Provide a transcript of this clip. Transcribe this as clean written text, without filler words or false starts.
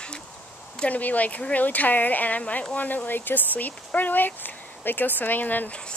Gonna be like really tired, and I might want to like just sleep right away, like go swimming and then